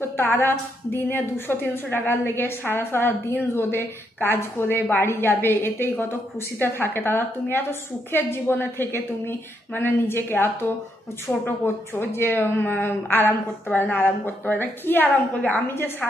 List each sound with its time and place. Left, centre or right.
0.2 s a woman's voice: left